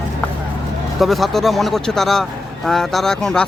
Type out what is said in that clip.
তবে ছাত্ররা মনে করছে তারা এখন।